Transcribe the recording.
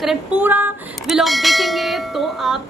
करें। पूरा व्लॉग देखेंगे तो आप।